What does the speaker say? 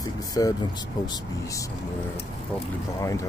I think the third one's supposed to be somewhere probably behind her.